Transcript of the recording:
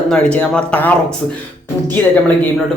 അടിച്ച് നമ്മളെ താറോക്സ് പുതിയതായിട്ട് നമ്മളെ ഗെയിമിലോട്ട്.